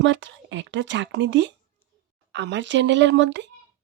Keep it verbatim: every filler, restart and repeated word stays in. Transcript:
মাত্র একটা ছাঁকনি দিয়ে আমার চ্যানেলের মধ্যে।